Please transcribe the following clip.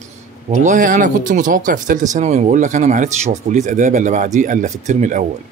والله أنا كنت متوقع في ثالثة ثانوي، بقول لك أنا ما عرفتش هو في كليه آداب الا بعديه الا في الترم الأول.